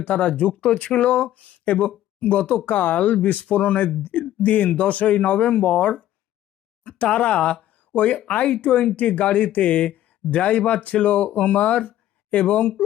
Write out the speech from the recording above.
তারা যুক্ত ছিল এবং গতকাল বিস্ফোরণের দিন 10ই নভেম্বর তারা ওই i20 গাড়িতে ড্রাইভার ছিল ওমর এবং